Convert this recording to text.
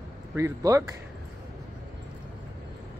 Read a book.